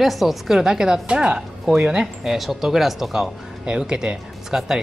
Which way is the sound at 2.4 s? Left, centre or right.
Centre.